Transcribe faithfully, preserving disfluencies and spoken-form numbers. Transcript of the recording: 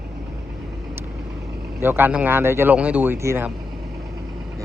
เดี๋ยวการทำงานเดี๋ยวจะลงให้ดูอีกทีนะครับ